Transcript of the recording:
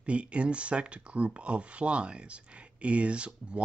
The insect group of flies is